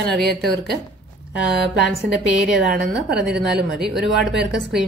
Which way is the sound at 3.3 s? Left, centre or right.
Right.